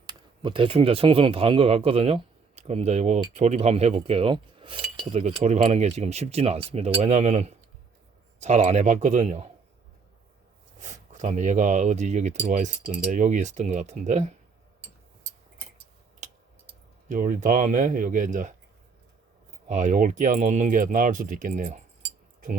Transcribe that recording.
뭐 대충 이제 청소는 다 한 것 같거든요. 그럼 이제 이거 조립 한번 해볼게요. 저도 이거 조립하는 게 지금 쉽지는 않습니다. 왜냐면은 잘 안 해봤거든요. 그 다음에 얘가 어디 여기 들어와 있었던데, 여기 있었던 것 같은데, 요리 다음에 요게 이제 요걸 끼워 놓는 게 나을 수도 있겠네요.